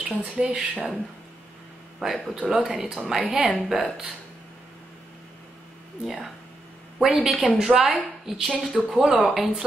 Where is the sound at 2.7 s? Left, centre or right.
Centre.